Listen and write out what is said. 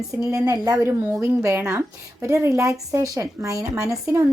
മനസ്സിൽ നിന്നെല്ലാം ഒരു മൂവിങ് വേണം, ഒരു റിലാക്സേഷൻ, മനസ്സിനൊന്ന്.